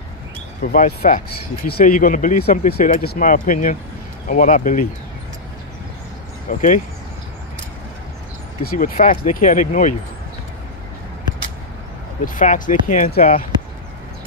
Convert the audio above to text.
Provide facts. If you say you're going to believe something, say that's just my opinion on what I believe. Okay? You see, with facts, they can't ignore you. With facts, they can't.